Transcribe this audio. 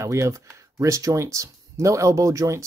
We have wrist joints, no elbow joints.